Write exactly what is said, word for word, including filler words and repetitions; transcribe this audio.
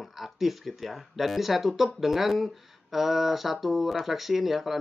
aktif gitu ya. Dan ini saya tutup dengan uh, satu refleksi ini ya. Kalau